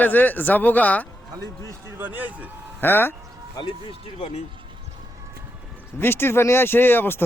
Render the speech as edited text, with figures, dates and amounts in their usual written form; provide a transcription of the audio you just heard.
যে যাবো গা। খালি বৃষ্টির পানি আইছে। হ্যাঁ, খালি বৃষ্টির পানি। বৃষ্টির পানি সেই অবস্থা।